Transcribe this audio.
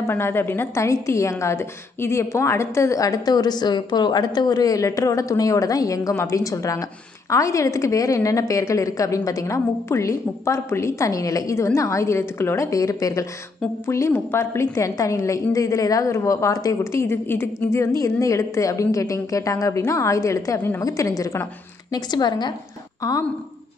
பண்ணாது அப்படின்னா தனித்து இயங்காது. இது எப்போ அடுத்த ஒரு லெட்டரோட துணையோட தான் இயங்கும் அப்படின்னு சொல்கிறாங்க. ஆயுத எழுத்துக்கு வேறு என்னென்ன பெயர்கள் இருக்குது அப்படின்னு பார்த்தீங்கன்னா முப்புள்ளி, முப்பாற்புள்ளி, தனிநிலை. இது வந்து ஆயுத எழுத்துக்களோட வேறு பெயர்கள். முப்புள்ளி, முப்பாற்புள்ளி, தனிநிலை. இதில் ஏதாவது ஒரு வார்த்தையை கொடுத்து இது இது இது வந்து என்ன எழுத்து அப்படின்னு கேட்டாங்க அப்படின்னா ஆயுத எழுத்து அப்படின்னு நமக்கு தெரிஞ்சிருக்கணும். நெக்ஸ்ட் பாருங்கள், ஆம்.